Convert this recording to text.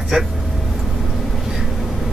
Sir.